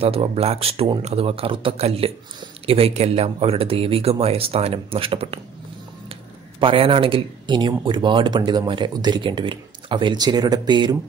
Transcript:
അഥവാ black stone അഥവാ കറുത്ത കല്ല്, ഇവയ്ക്കെല്ലാം അവരുടെ ദൈവികമായ സ്ഥാനം നഷ്ടപ്പെട്ടു. പറയാനാണെങ്കിൽ ഇനിയും ഒരുപാട് പണ്ഡിതന്മാരെ ഉദ്ധരിക്കേണ്ടി വരും. അവയിൽ ചിലരുടെ പേരും